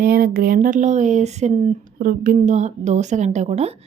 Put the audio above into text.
నేను గ్రైండర్లో వేసి రుబ్బిన దోశ కంటే కూడా.